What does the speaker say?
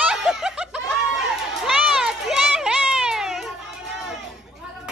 Yes! Yay!